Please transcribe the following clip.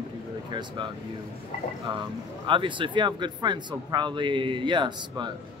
Nobody really cares about you. Obviously, if you have good friends, so probably yes, but.